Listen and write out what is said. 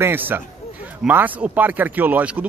Mas o Parque Arqueológico do